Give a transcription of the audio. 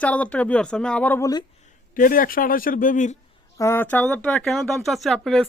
4000 টাকা। ভিউয়ার্স, আমি আবারও বলি, টেডি 128-এর বেবির 4000 টাকা কেন দাম চাচ্ছি আপনারা।